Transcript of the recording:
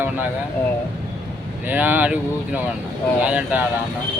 ఉన్నాగా. నేను అడిగి ఊగుతున్నామన్నా. కాదంటే ఆడ అన్నా.